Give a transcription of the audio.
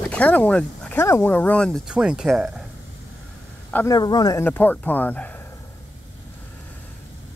I kind of want to run the TwinCAT. I've never run it in the park pond.